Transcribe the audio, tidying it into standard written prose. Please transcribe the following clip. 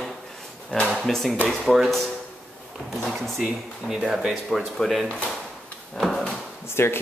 Missing baseboards. As you can see, you need to have baseboards put in. Staircase.